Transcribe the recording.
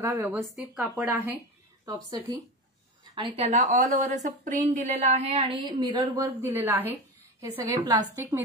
बघा, व्यवस्थित कापड आहे टॉपसाठी आणि त्याला ऑल ओव्हर असं प्रिंट दिलेलं आहे आणि मिरर वर्क दिलेलं आहे. हे सगळे प्लास्टिक.